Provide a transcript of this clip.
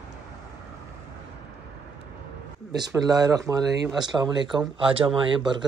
बिस्मिल्लाहिर्रहमानिर्रहीम, अस्सलाम वालेकुम। आज हम आए हैं बर्गर।